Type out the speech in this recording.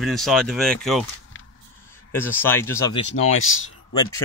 Inside the vehicle, as I say, does have this nice red trim.